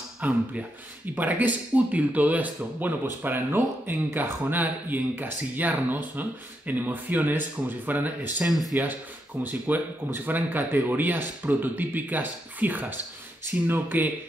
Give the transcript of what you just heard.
Amplia. ¿Y para qué es útil todo esto? Bueno, pues para no encajonar y encasillarnos, ¿no?, en emociones como si fueran esencias, como si fueran categorías prototípicas fijas, sino que